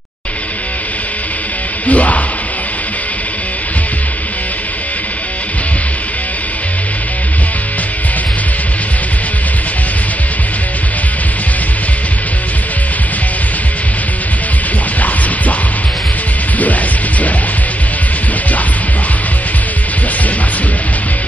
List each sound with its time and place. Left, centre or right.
1.9 s music: left